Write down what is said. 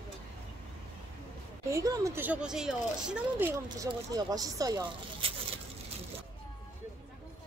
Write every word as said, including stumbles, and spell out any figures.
베이글 한번 드셔보세요. 시나몬 베이글 한번 드셔보세요. 맛있어요.